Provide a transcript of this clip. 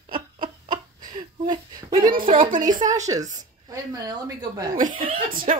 We didn't throw up any sashes. Wait a minute, let me go back.